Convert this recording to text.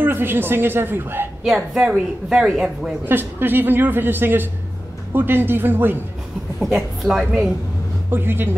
Eurovision singers everywhere. Yeah, very, very everywhere. There's even Eurovision singers who didn't even win. Yes, like me. Oh, you didn't.